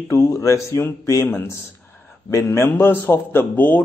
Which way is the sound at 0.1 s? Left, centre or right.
Left.